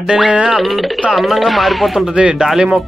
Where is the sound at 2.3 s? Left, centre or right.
Centre.